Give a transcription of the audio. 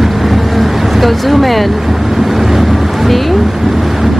Let's go zoom in. See?